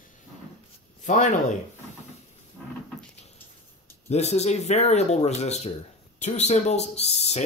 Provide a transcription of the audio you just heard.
Finally, this is a variable resistor. Two symbols, same.